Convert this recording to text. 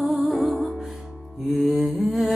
月。